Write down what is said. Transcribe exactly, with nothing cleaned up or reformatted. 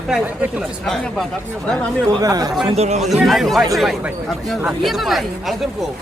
সুন্দরভাবে। ইয়ে তো নাই।